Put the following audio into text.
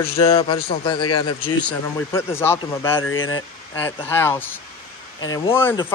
Up. I just don't think they got enough juice in them. We put this Optima battery in it at the house, and in 1 to